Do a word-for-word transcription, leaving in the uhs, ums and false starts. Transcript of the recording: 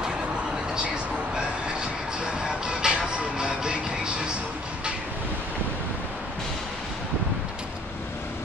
Really wanna let the chance go by. To have to cancel my vacation so you can.